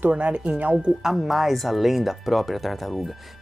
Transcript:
Tornar em algo a mais além da própria tartaruga.